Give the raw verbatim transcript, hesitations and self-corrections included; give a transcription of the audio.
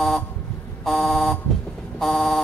(no speech)